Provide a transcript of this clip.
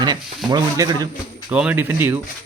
അങ്ങനെ ബോൾ മുന്നിലേക്ക് അടിച്ചു. ടോമിനെ ഡിഫെൻഡ് ചെയ്തു.